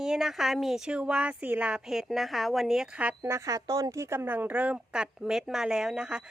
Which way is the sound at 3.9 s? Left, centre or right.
Right.